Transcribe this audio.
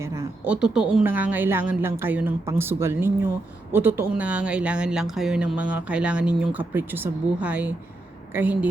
O totoong nangangailangan lang kayo ng pangsugal ninyo, o totoong nangangailangan lang kayo ng mga kailangan ninyong kapritsyo sa buhay. Kaya hindi.